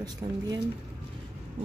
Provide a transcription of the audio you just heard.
También.